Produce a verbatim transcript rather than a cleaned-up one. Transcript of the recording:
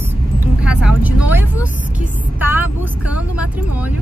Um casal de noivos que está buscando matrimônio.